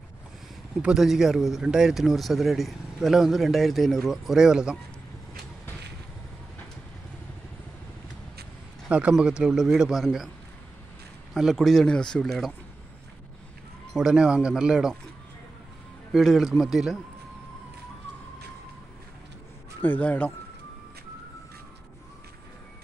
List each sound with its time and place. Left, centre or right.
0.8 s speech: centre
8.8 s speech: centre
11.3 s speech: centre
13.9 s speech: centre
16.1 s speech: centre
19.8 s speech: left